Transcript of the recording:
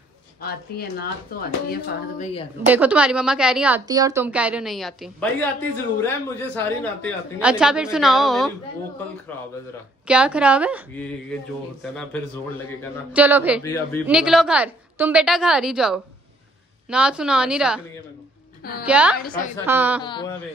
आती है नात तो आती है फहद भैया को। देखो, तुम्हारी मम्मा कह रही है आती है और तुम कह रहे हो नहीं आती। भाई, आती जरूर है, मुझे सारी नातें आती हैं। लेकिन अच्छा, फिर मैं कह रहा हूँ, सुनाओ। मेरी वोकल खराब है जरा। क्या खराब है? ये जो होता है ना, फिर जोर लगेगा ना। चलो फिर। अभी अभी। निकलो घर तुम बेटा, घर ही जाओ ना, सुना नहीं रहा। नहीं है मैंने। क्या? हाँ। वो है।